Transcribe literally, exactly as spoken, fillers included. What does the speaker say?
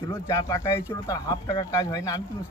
ছিল, যা টাকা এসেছিলো তার হাফ টাকা কাজ হয় না। আমি কিন্তু।